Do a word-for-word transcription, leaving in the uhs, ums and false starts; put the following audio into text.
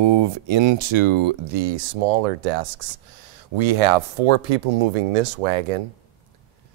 Move into the smaller desks. We have four people moving this wagon.